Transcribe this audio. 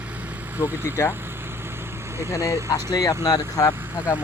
প্রকৃতিটা। এখানে আসলেই আপনার খারাপ থাকা।